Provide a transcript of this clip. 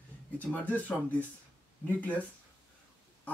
Which emerges from this nucleus.